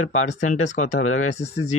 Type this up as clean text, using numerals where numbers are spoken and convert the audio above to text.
Percentage কত হবে? দেখো, এসএসসি।